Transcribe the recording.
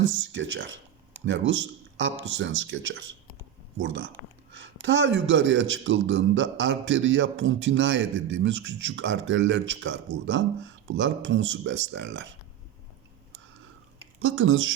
Geçer. Nervus abducens geçer buradan. Ta yukarıya çıkıldığında arteria pontinae dediğimiz küçük arterler çıkar buradan. Bunlar ponsu beslerler. Bakınız.